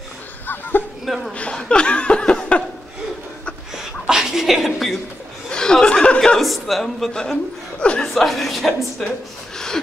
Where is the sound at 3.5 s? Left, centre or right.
Centre.